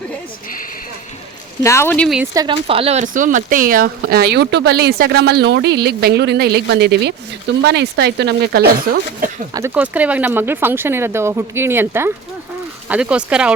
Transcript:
ನಾವು ನಿಮ್ಮ Instagram followers ಮತ್ತು ಯೂಟ್ಯೂಬಲ್ಲಿ, ಇನ್ಸ್ಟಾಗ್ರಾಮಲ್ಲಿ ನೋಡಿ ಇಲ್ಲಿಗೆ ಬೆಂಗಳೂರಿಂದ ಇಲ್ಲಿಗೆ ಬಂದಿದ್ದೀವಿ. ತುಂಬಾ ಇಷ್ಟ ಆಯಿತು ನಮಗೆ ಕಲರ್ಸು. ಅದಕ್ಕೋಸ್ಕರ ಇವಾಗ ನಮ್ಮ ಮಗಳ ಫಂಕ್ಷನ್ ಇರೋದು ಹುಟ್ಗಿಣಿ ಅಂತ, ಅದಕ್ಕೋಸ್ಕರ.